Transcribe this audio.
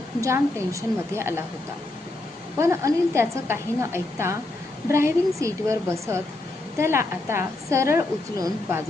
जाम टेन्शनमध्ये आला होता. पण अनिल त्याचं काही न ऐकता ड्रायव्हिंग सीटवर बसत त्याला आता सरळ उचलून बाजू.